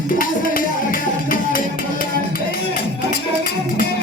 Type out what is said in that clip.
ஆசையாக தாரே.